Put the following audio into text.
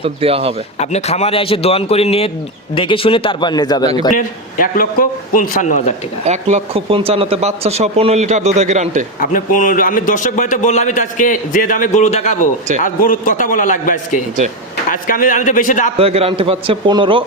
তো দেওয়া হবে। আপনি খামারে এসে দোয়ান করে নিয়ে দেখে শুনে তারপর নিয়ে যাবেন। 1,55,000 টাকা। 1,55,000-তে বাচ্চা সহ 15 লিটার দুধের গ্যারান্টি। আপনি 15, আমি দর্শক ভাই তো বললামই তো আজকে যে দামে গরু দেখাবো আর গরুর কথা বলা লাগবে আজকে। আজকে আমি তো বেশি দাম গ্যারান্টি পাচ্ছে 15।